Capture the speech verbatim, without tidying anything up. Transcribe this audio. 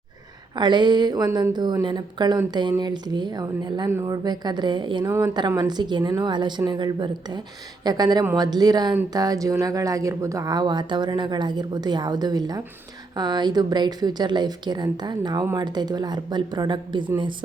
ಹಳೇ ಒಂದೊಂದು ನೆನಪುಗಳು ಅಂತ ಏನು ಹೇಳ್ತೀವಿ, ಅವನ್ನೆಲ್ಲ ನೋಡಬೇಕಾದ್ರೆ ಏನೋ ಒಂಥರ ಮನಸ್ಸಿಗೆ ಏನೇನೋ ಆಲೋಚನೆಗಳು ಬರುತ್ತೆ. ಯಾಕಂದರೆ ಮೊದಲಿರೋ ಅಂಥ ಜೀವನಗಳಾಗಿರ್ಬೋದು, ಆ ವಾತಾವರಣಗಳಾಗಿರ್ಬೋದು ಯಾವುದೂ ಇಲ್ಲ. ಇದು bright future life care ಅಂತ ನಾವು ಮಾಡ್ತಾಯಿದ್ದೀವಲ್ಲ herbal product business.